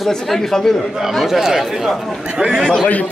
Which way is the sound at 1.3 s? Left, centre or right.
Centre.